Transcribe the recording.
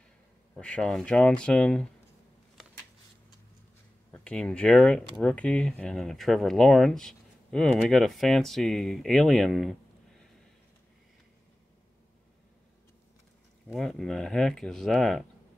Roschon Johnson. Rakim Jarrett, rookie, and then a Trevor Lawrence. Ooh, and we got a fancy alien. What in the heck is that?